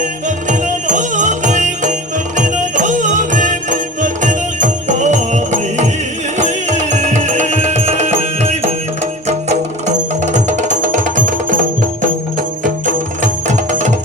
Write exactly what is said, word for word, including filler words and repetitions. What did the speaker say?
ತನ್ನಿನ ದಾನೆ ತನ್ನಿನ ದಾನೆ ತನ್ನಿನ ದಾನೆ.